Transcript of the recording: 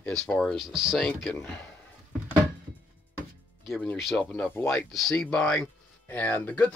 as far as the sink and giving yourself enough light to see by. And the good